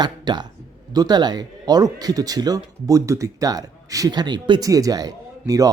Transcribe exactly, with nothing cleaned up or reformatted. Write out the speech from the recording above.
চারটা। দোতলায় অরক্ষিত ছিল বৈদ্যুতিক তার, সেখানেই পেঁচিয়ে যায় নীরব।